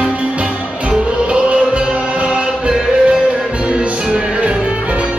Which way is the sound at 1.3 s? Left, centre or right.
Centre.